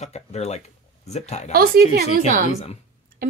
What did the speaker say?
They're like zip tied on. Oh, so you can't lose them.